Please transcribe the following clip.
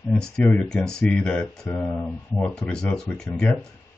And still you can see that what results we can get.